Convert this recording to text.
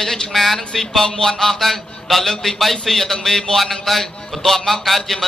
ហើយឆ្មានឹងស៊ីពងមាន់អស់ទៅ ដល់លើកទី3ស៊ីឲ្យទាំងមេមាន់ហ្នឹងទៅ បន្ទាប់មកកើតជា